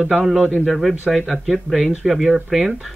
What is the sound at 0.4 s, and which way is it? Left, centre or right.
Speech, left.